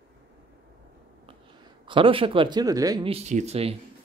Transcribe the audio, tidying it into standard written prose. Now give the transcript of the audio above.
Хорошая квартира для инвестиций.